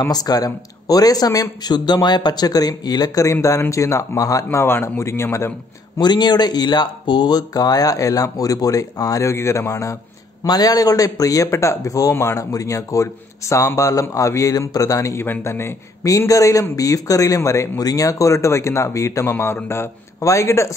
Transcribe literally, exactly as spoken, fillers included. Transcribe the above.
നമസ്കാരം. ഒരേ സമയം ശുദ്ധമായ പച്ചക്കറിയും ഇലക്കറിയും ദാനം ചെയ്യുന്ന മഹാത്മാവാണ് മുരിങ്ങമരം. മുരിങ്ങയുടെ ഇല, പൂവ്, കായ എല്ലാം ഒരുപോലെ ആരോഗ്യകരമാണ്. മലയാളികളുടെ പ്രിയപ്പെട്ട വിഭവമാണ് മുരിങ്ങാക്കോൽ. സാമ്പാറിലും അവിയലും പ്രധാനി ഇവൻ തന്നെ. മീൻകറിയിലും ബീഫ് കറിയിലും വരെ മുരിങ്ങാക്കോലിട്ട് വയ്ക്കുന്ന വീട്ടമ്മമാരുണ്ട്. വൈകിട്ട്.